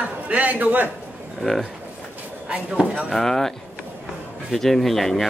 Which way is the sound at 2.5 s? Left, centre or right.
Centre.